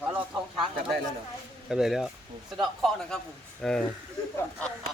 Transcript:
เอาเราทองช้าง จับได้แล้วเหรอ จับได้แล้ว สะเดาะเคราะห์นะครับผม เออ